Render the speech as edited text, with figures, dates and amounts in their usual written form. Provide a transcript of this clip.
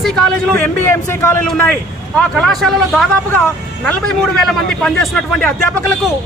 కాలేజీలు, MBA, MCA కాలేజీలు ఉన్నాయి. ఆ కళాశాలలో దాదాపుగా 43,000 మంది పనిచేస్తున్నటువంటి అధ్యాపకులకు.